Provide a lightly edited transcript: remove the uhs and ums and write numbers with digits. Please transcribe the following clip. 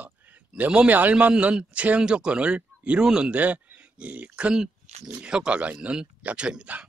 내 몸에 알맞는 체형 조건을 이루는데 큰 효과가 있는 약초입니다.